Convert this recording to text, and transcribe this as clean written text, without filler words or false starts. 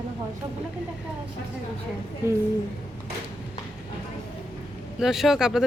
হয় সবগুলো কিন্তু একটা শিক্ষার বিষয়। দর্শক, আপনাদের।